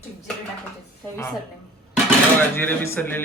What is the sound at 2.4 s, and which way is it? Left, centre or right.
Speech, centre.